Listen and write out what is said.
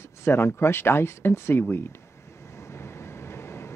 set on crushed ice and seaweed.